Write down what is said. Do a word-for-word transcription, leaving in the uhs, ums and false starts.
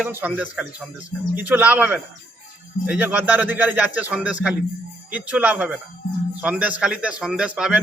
এখন সন্দেশখালি, সন্দেশখালি, কিছু লাভ হবে না। এই যে গদ্দার অধিকারী যাচ্ছে সন্দেশখালি, কিচ্ছু লাভ হবে না। সন্দেশখালিতে সন্দেশ পাবেন।